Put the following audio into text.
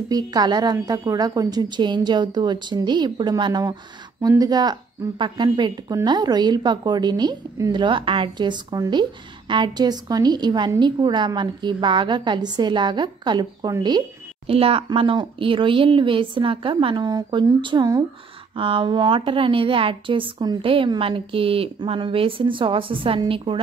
Colour అంతా కూడా కొంచెం చేంజ్ అవుతూ వచ్చింది. ఇప్పుడు మనం ముందుగా పక్కన పెట్టుకున్న రొయ్యల పకోడీని ఇందులో యాడ్ చేసుకోండి. యాడ్ చేసుకొని ఇవన్నీ కూడా మనకి బాగా కలిసేలాగా కలుపుకోండి. ఇలా మనం ఈ రొయ్యల్ని వేసినాక మనం కొంచెం వాటర్ అనేది యాడ్ చేసుకుంటే మనకి మనం వేసిన సాసెస్ అన్నీ కూడా.